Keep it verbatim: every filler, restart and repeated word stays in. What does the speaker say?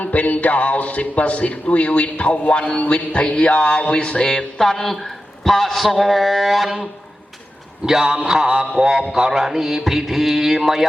เป็นเจ้าสิบประสิทธิ์วิวิทวันวิทยาวิเศษสันพระสอน ยามข้ากอบกรณีพิธีมย